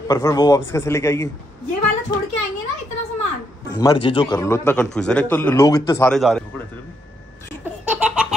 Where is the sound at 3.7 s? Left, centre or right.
Centre.